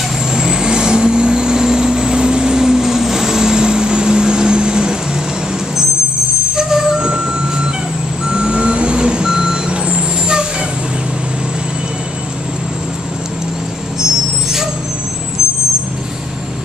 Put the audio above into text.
(no speech)